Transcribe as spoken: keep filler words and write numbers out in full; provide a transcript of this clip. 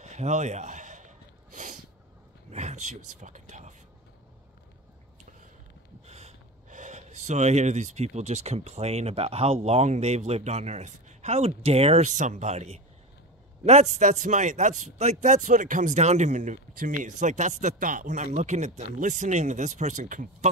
Hell yeah. Man, she was fucking tough. So I hear these people just complain about how long they've lived on Earth. How dare somebody? That's, that's my, that's like, that's what it comes down to me, to me. It's like, that's the thought when I'm looking at them, listening to this person.